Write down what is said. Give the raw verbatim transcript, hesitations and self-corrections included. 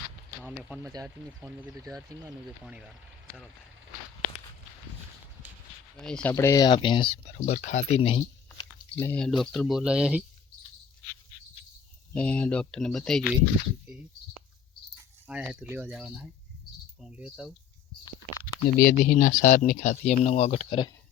તો અમે ફોનમાં ચાર્જિંગ, ફોનમાં કીધું ચાર્જિંગમાં, જો પાણી વાળો. ચાલો ગાઈસ, આપણે આ ભેંસ બરોબર ખાતી નહીં એટલે ડૉક્ટર બોલાયા છે, એટલે ડૉક્ટરને બતાવી જોઈએ કે આયા હે તો લેવા જવાના હે, તો હું લેતા આવું. ને બે દીના સાર નહીં ખાતી, એમને વાગટ કરે.